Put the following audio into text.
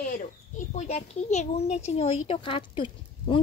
Y por aquí llegó un señorito cactus. Un